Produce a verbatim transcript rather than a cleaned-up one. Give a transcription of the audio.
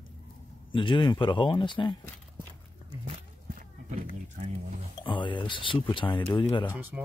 Did you even put a hole in this thing? Mm-hmm. I put a little tiny one though. Oh yeah, this is super tiny, dude. You gotta. Too small.